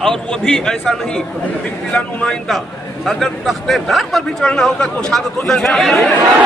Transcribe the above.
और वो भी ऐसा नहीं, पिलपिला नुमाइंदा अगर तख्तेदार पर भी चढ़ना होगा तो शहादत हुसैन।